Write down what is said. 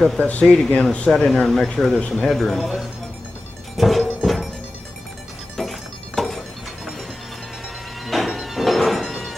Up that seat again and set in there and make sure there's some headroom.